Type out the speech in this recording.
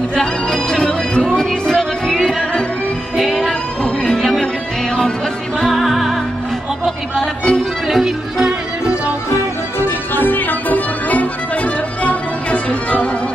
Je me retourne, il se recule, et la foule vient me jeter entre ses bras. Emporté par la foule qui nous traîne, nous entraîne, écrasés l'un contre l'autre, nous ne formons qu'un seul corps.